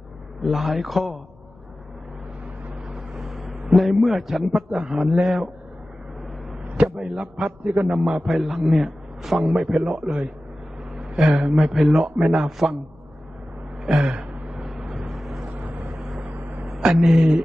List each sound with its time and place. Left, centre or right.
0.4 s a man's voice: centre
2.9 s a sound: centre
4.6 s a man's voice: centre
6.9 s a man's voice: centre
13.8 s gasp: centre
14.5 s vehicle: centre
15.5 s vehicle: right
15.9 s vehicle: centre
16.2 s a sound: right
16.8 s a man's voice: centre